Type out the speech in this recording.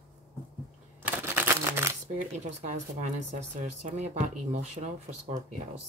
Spirit, angels, guides, divine ancestors, tell me about emotional for Scorpios.